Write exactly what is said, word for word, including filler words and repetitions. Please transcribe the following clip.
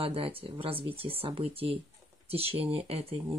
В развитии событий в течение этой недели.